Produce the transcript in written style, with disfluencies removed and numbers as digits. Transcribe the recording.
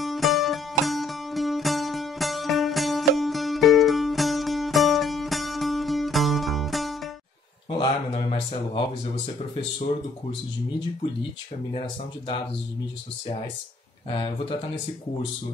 Olá, meu nome é Marcelo Alves, eu vou ser professor do curso de Mídia e Política, Mineração de Dados de Mídias Sociais. Eu vou tratar nesse curso